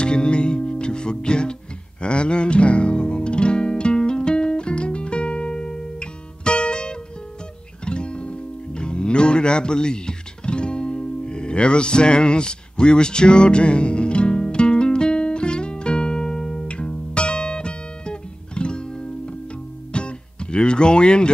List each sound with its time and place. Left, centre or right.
0.0 s music: centre